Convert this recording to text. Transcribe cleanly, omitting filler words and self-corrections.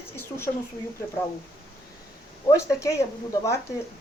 І сушену свою приправу. Ось таке я буду давати.